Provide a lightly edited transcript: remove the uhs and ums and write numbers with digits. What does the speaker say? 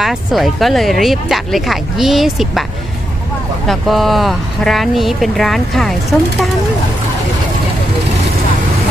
สวยก็เลยรีบจัดเลยค่ะ 20 บาท แล้วก็ร้านนี้เป็นร้านขายส้มตำ